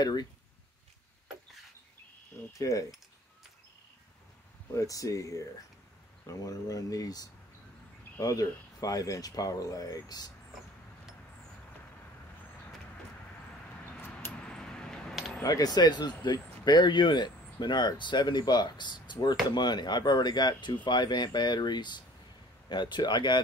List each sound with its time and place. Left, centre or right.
0.0 s speech: left
2.5 s speech: left
4.7 s speech: left
13.7 s a sound: left
14.3 s coin: centre
15.4 s speech: left